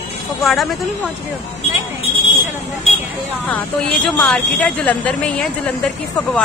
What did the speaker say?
फगवाड़ा में तो नहीं पहुंच गए हो? नहीं, जलंधर में ही है। हाँ, तो ये जो मार्केट है जलंधर में ही है, जलंधर की फगवाड़ा।